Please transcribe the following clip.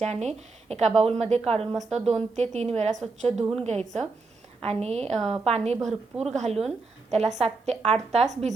आणि एका बाऊलमध्ये काढून मस्त 2 ते 3 वेळा स्वच्छ धुवून घ्यायचं आणि पाणी भरपूर घालून त्याला 7 ते 8 तास.